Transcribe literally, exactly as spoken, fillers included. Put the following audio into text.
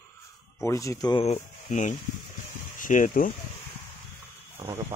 পরিচিত নই, সেহেতু আমাকে।